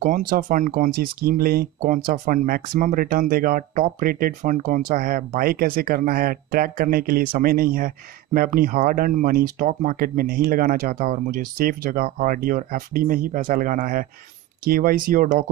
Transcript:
कौन सा फंड कौन सी स्कीम लें, कौन सा fund maximum return देगा, top rated fund कौन सा है, बाय कैसे करना है, ट्रैक करने के लिए समय नहीं है, मैं अपनी hard earned money stock market में नहीं लगाना चाहता और मुझे सेफ जगह आरडी और एफडी में ही पैसा लगाना है। केवाईसी और।